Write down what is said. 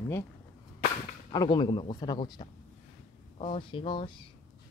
ね。あら、ごめんごめん、お皿が落ちた。ごしごし。